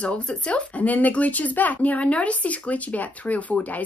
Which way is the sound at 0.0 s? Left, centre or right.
Left.